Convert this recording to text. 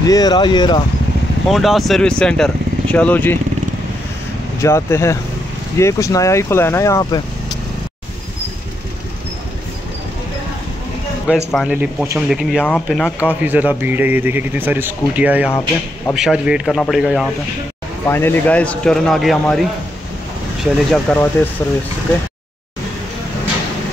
ये रहा Honda service centre. चलो जी जाते हैं। ये कुछ नया ही खुला है ना यहाँ पे। गाइस फाइनली पहुँचे हम, लेकिन यहाँ पे ना काफ़ी ज़्यादा भीड़ है। ये देखिए कितनी सारी स्कूटियाँ है यहाँ पे। अब शायद वेट करना पड़ेगा यहाँ पे। Finally guys turn आ गई हमारी। चलिए जब करवाते हैं सर्विस। ओके।